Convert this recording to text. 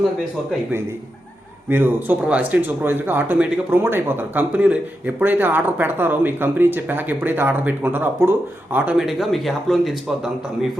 Base work అయిపోయింది. మీరు assistant సూపర్వైజర్గా ఆటోమేటిక్గా ప్రమోట్ అయిపోతారు. కంపెనీలు ఎప్పుడైతే ఆర్డర్ పెడతారో, మీ కంపెనీ ఇచ్చే ప్యాక్ ఎప్పుడైతే ఆర్డర్ పెట్టుకుంటారో అప్పుడు ఆటోమేటిక్గా మీకు యాప్లో తెలిసిపోద్ది అంతా. మీ.